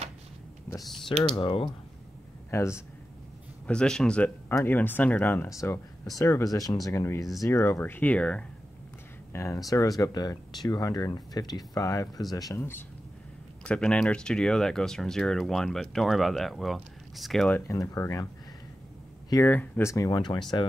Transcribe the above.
The servo has positions that aren't even centered on this. So the servo positions are going to be 0 over here, and the servos go up to 255 positions. Except in Android Studio, that goes from 0 to 1, but don't worry about that. We'll scale it in the program. Here, this can be 127.